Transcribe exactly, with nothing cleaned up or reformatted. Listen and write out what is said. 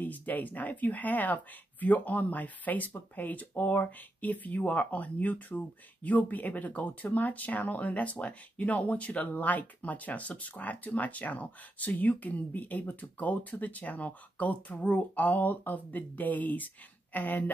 These days. Now, if you have, if you're on my Facebook page or if you are on YouTube, you'll be able to go to my channel. And that's what, you know, I want you to like my channel, subscribe to my channel so you can be able to go to the channel, go through all of the days and